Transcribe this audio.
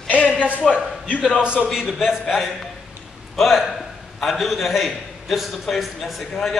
And guess what? You can also be the best back. But I knew that, hey, this is the place. And I said, God,